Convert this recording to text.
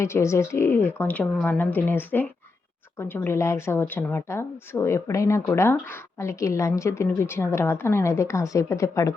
చేసేసి కొంచెం అన్నం తినేస్తే కొంచెం రిలాక్స్ అవ్వచ్చు అనమాట. సో ఎప్పుడైనా కూడా వాళ్ళకి లంచ్ తినిపించిన తర్వాత నేనైతే కాసేపు అయితే.